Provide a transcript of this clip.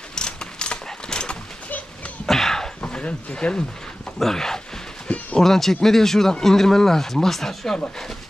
Çekelim mi? Dur. Oradan çekme diye şuradan indirmen lazım. Bastır. Aşağı bak.